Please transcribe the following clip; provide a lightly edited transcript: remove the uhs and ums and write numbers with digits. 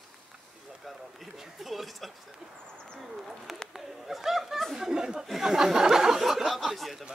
Sillä Karoliinan puolisokseni. Kyllä. Tämä oli sietävä.